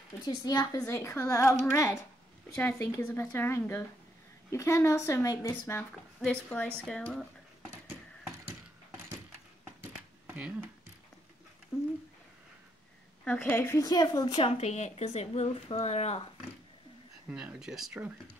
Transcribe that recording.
Which is the opposite colour of red, which I think is a better angle. You can also make this mouth, this place go up. Yeah. Okay, be careful chomping it because it will fall off. Now, Jestro.